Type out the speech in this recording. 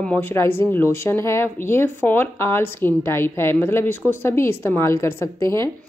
Moisturising lotion है। ये for all skin type है, मतलब इसको सभी इस्तेमाल कर सकते हैं।